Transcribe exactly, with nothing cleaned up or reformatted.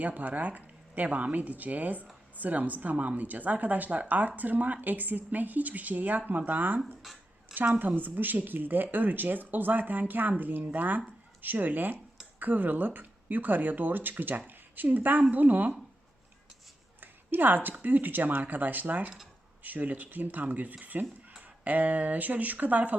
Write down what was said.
Yaparak devam edeceğiz. Sıramızı tamamlayacağız. Arkadaşlar arttırma, eksiltme hiçbir şey yapmadan çantamızı bu şekilde öreceğiz. O zaten kendiliğinden şöyle kıvrılıp yukarıya doğru çıkacak. Şimdi ben bunu birazcık büyüteceğim arkadaşlar. Şöyle tutayım tam gözüksün. Ee, şöyle şu kadar falan.